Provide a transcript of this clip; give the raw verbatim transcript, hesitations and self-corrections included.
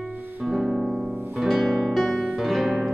(no speech)